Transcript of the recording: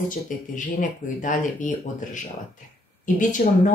Osjećate težine koju dalje vi održavate. I bit će vam mnogo